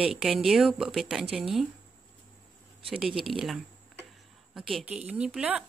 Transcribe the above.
Jahitkan dia buat petak macam ni. So dia jadi hilang. Okey, ini pula.